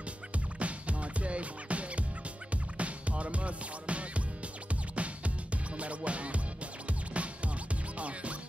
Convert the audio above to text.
Monte, Artemus, no matter what.